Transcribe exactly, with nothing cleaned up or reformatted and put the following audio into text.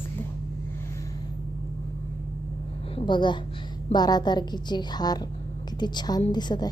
बघा, बारा तारखेची हार किती छान दिसत आहे.